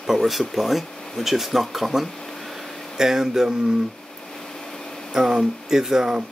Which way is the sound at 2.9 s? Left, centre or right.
Centre.